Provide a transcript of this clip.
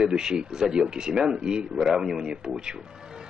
Следующей заделки семян и выравнивания почвы.